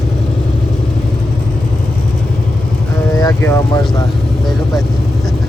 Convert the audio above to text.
Як його можна не любити?